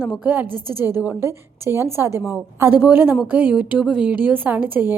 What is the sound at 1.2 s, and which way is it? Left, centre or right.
A woman's voice, right.